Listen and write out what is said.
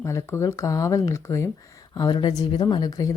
മലക്കുകൾ കാവൽ നിൽക്കുകയും അവരുടെ ജീവിതം അനുഗ്രഹീത.